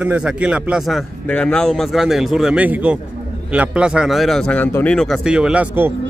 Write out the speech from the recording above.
Aquí en la plaza de ganado más grande en el sur de México, en la plaza ganadera de San Antonino Castillo Velasco.